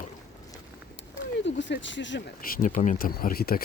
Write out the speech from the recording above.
No niedługo sobie odświeżymy. Już nie pamiętam architekta.